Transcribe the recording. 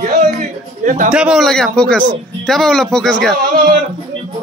त्या भाऊला घ्या फोकस, त्या भाऊला फोकस घ्या.